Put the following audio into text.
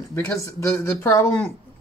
Because the problem.